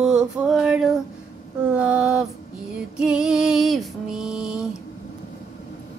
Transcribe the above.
For the love you gave me.